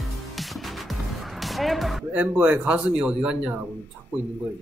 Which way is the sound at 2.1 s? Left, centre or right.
Centre.